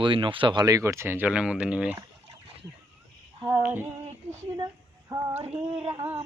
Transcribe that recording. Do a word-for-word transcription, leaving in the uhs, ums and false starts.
বৌদি নকশা ভালোই করছে জলের মধ্যে নেমে। হরে কৃষ্ণ হরে রাম।